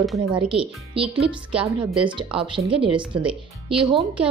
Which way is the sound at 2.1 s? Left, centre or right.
Centre.